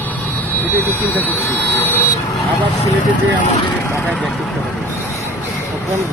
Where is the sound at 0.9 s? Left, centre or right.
Left.